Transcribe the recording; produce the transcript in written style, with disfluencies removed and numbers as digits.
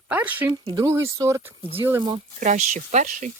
Перший, другий сорт ділимо краще в перший.